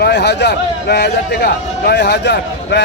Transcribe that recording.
9000, 9000 টাকা, 9000, 9।